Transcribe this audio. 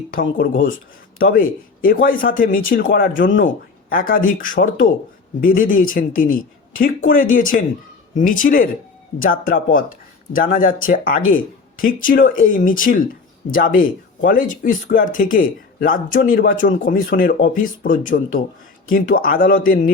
তীর্থঙ্কর ঘোষ। তবে একই সাথে মিছিল করার জন্য একাধিক শর্ত বেঁধে দিয়েছেন তিনি। ঠিক করে দিয়েছেন মিছিলের যাত্রাপথ। জানা যাচ্ছে, আগে ঠিক ছিল এই মিছিল যাবে কলেজ স্কোয়ার থেকে রাজ্য নির্বাচন কমিশনের অফিস পর্যন্ত, কিন্তু আদালতের।